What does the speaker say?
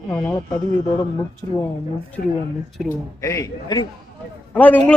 அதனால் பதிவு இதோட முடிச்சிருவோம். ஆனால் இது உங்களுக்கு.